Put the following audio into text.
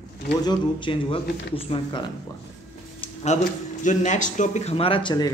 वो जो रूप चेंज हुआ गुप्त ऊष्मा के कारण हुआ। अब जो नेक्स्ट टॉपिक हमारा चलेगा।